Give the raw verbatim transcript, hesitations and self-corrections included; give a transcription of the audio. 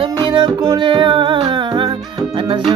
Mimi nakulewa anasema.